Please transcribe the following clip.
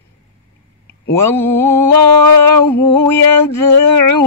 والله يدعو.